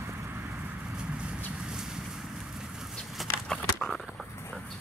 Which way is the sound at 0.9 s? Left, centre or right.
Centre.